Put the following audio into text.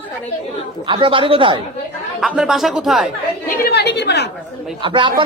আপনার বাড়ি কোথায়? আপনার বাসা কোথায়? আপনার আব্বা।